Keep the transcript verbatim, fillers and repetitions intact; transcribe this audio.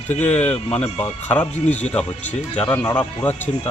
থেকে মানে বা- খারাপ জিনিস যেটা হচ্ছে, যারা নাড়া পোড়াচ্ছেন।